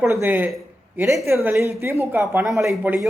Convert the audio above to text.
தற்பொழுது இடைத்தேர்தலில் திமுக பணமழை பொழியும்.